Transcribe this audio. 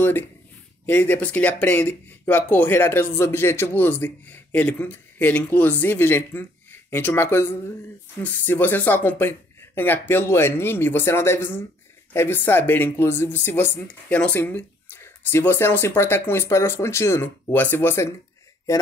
E depois que ele aprende a correr atrás dos objetivos dele. Ele inclusive, gente, uma coisa, se você só acompanha pelo anime, você não deve saber. Inclusive, se você não se importar com spoilers contínuos, ou se você